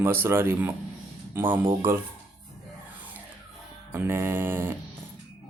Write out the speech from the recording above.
મસરારી માં મોગલ અને.